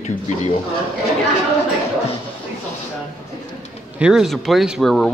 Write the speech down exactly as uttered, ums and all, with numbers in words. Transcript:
YouTube video. Here is a place where we're